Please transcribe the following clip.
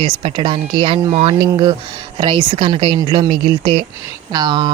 చేసి పెట్టడానికి. And morning rice కనుక ఇంట్లో మిగిలితే.